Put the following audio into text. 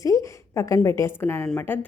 పక్కన పెట్టేసుకున్నాను అనమాట.